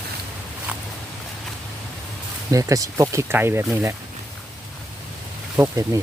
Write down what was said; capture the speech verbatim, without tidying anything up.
เนี่ยก็สิปกขี้ไก่แบบนี้แหละ ปกแบบนี้.